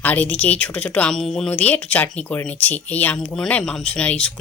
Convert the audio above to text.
আর এদিকে এই ছোটো ছোটো আমগুলো দিয়ে একটু চাটনি করে নিচ্ছি। এই আমগুলো নয় মামসোনার স্কুল।